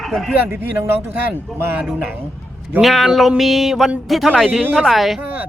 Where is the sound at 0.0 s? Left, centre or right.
Centre.